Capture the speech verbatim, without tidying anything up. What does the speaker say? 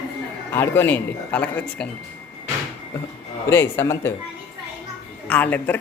ఆడుకోనియండి, పలకరించకండి. రే సమంత్, వాళ్ళిద్దరు.